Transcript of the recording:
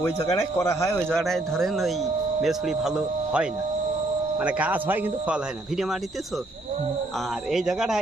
ওই জায়গাটায় করা হয়, ওই জায়গাটায় ধরেন ওই মেসুরি ভালো হয় না, মানে গাছ হয় কিন্তু ফল হয় না, ভিটে মাটিতে তো। আর এই জায়গাটায়।